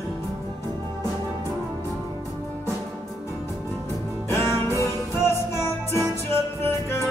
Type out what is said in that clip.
And we best not to Chet Baker.